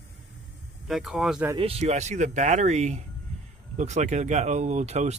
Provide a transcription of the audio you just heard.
that caused that issue. I see the battery looks like it got a little toast.